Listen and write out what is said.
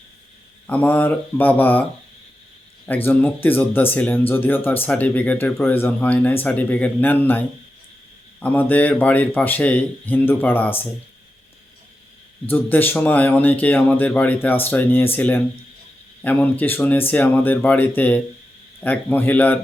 আমার বাবা একজন মুক্তিযোদ্ধা ছিলেন, যদিও তার সার্টিফিকেটের প্রয়োজন হয় নাই, সার্টিফিকেট নেন নাই। আমাদের বাড়ির পাশেই হিন্দুপাড়া আছে। যুদ্ধের সময় অনেকেই আমাদের বাড়িতে আশ্রয় নিয়েছিলেন। এমনকি শুনেছি আমাদের বাড়িতে এক মহিলার।